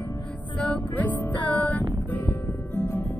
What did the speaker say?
So crystal and clear.